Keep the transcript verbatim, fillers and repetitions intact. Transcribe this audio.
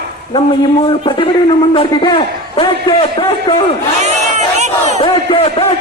ನಮ್ಮ ಈ ಮೂ- ಪ್ರತಿಭಟನೆ ಮುಂದುವರೆದಿದೆ. ಬೇಕೇ ಬೇಕು, ಬೇಕೇ ಬೇಕು.